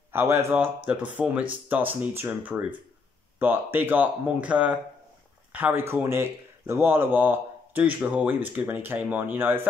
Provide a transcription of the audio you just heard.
However, the performance does need to improve. But big up Moncur, Harry Cornick, Lawal, Dewsbury-Hall, he was good when he came on. You know,